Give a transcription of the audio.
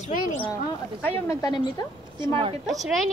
It's raining. Ah, kayong nagtanim nito? Si Mark ito? It's raining.